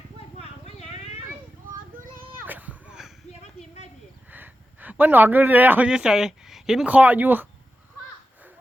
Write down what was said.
มันออกอยู่แล้วอยู่ใส่เห็นเคาะอยู่